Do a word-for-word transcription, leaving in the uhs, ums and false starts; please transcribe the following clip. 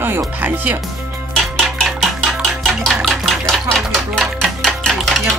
更有弹性。鸡蛋炒的泡越多越香。